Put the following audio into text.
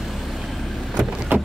(no speech)